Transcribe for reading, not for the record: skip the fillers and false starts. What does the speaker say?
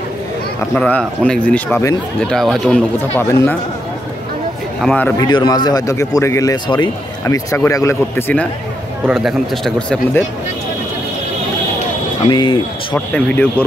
আপনারা অনেক জিনিস পাবেন যেটা হয়তো অন্য কোথাও পাবেন না। আমার ভিডিওর মাঝে হয়তো কেউ পড়ে গেলে সরি, আমি ইচ্ছা করে এগুলো করতেছি না, পুরোটা দেখানোর চেষ্টা করছি আপনাদের। আমি short time video করব।